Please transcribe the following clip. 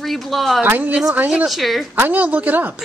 Reblog this picture. I'm going to look it up.